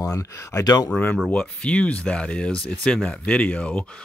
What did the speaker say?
I don't remember what fuse that is. It's in that video.